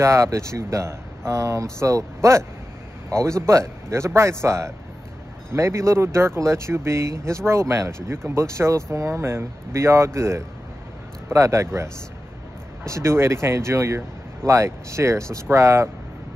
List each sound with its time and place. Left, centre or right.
0.0 s speech: right